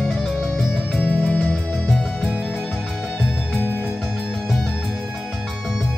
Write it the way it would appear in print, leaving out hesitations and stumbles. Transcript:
(no speech)